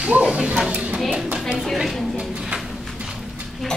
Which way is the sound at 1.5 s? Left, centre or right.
Centre.